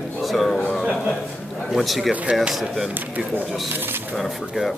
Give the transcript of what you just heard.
So once you get past it, then people just kind of forget.